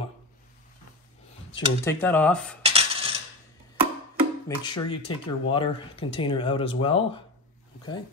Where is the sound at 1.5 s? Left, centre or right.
Centre.